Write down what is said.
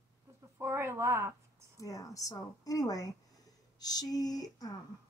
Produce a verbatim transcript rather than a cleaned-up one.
It was before I left. Yeah, so anyway, she, um,